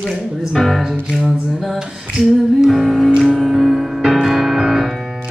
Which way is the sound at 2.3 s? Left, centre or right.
Centre.